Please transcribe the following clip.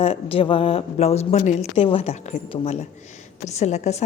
जेव्हा ब्लाऊज बनेल तेव्हा दाखवेन तुम्हाला. तर चला, कसा.